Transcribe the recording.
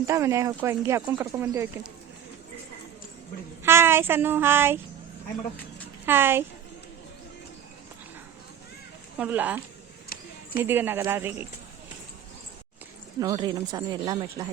ಅಂತ ಮನ್ಯಾಗ ಹಾಕೋ ಅಂಗಿ ಹಾಕೊಂಡ್ ಕರ್ಕೊಂಡ್ ಬಂದೇವಿ ಆಕಿನ. ಹಾಯ್ ಸಣ್ಣ, ಹಾಯ್ ಹಾಯ್. ನೋಡಲ್ಲ, ನಿದ್ದಿಗನ್ನಾಗದಾಳ್ರಿ ಈಗ. ನೋಡ್ರಿ, ನಮ್ಮ ಸಣ್ಣ ಎಲ್ಲ ಮೆಟ್ಲ.